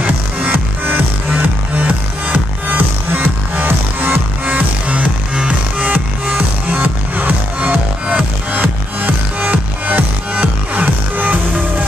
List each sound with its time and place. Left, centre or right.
0.5 s music: right
2.3 s music: right